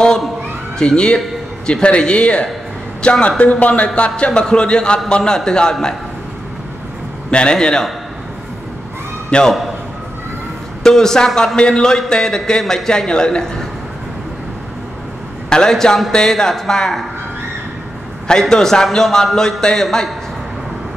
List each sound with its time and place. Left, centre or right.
0.7 s a man's voice: centre
7.2 s a man's voice: centre
9.3 s a man's voice: centre
10.8 s a man's voice: centre
15.5 s a man's voice: centre
18.2 s a man's voice: centre